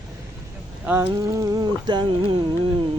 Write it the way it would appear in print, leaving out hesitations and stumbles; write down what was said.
Angtang.